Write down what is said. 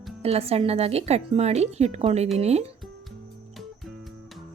ಎಲ್ಲ ಸಣ್ಣದಾಗಿ ಕಟ್ ಮಾಡಿ ಇಟ್ಕೊಂಡಿದ್ದೀನಿ.